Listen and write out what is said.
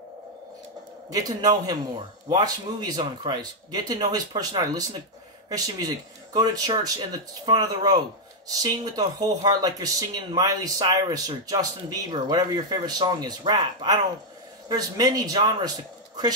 Get to know him more. Watch movies on Christ. Get to know his personality. Listen to Christian music. Go to church in the front of the row. Sing with the whole heart like you're singing Miley Cyrus or Justin Bieber, whatever your favorite song is. Rap. There's many genres to Christian.